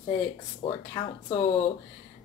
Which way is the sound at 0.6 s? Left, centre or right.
Centre.